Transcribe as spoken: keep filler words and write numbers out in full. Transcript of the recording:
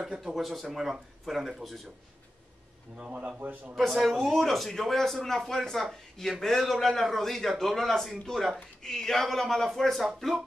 Que estos huesos se muevan fueran de posición? Una mala fuerza. Una Pues mala posición. seguro, Si yo voy a hacer una fuerza y en vez de doblar las rodillas, doblo la cintura y hago la mala fuerza, ¡plup!